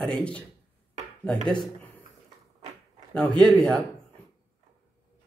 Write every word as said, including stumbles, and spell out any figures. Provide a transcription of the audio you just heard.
Arranged like this. Now here we have